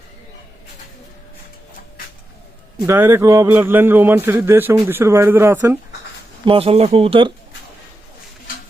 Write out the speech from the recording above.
Direct রোয়া blood line Roman teddy, দেশ এবং দেশের বাইরে যারা আছেন, মাশাল্লাহ কবুতর।